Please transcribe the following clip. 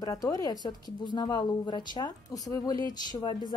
Лаборатории, я все-таки бы узнавала у врача, у своего лечащего обязательно.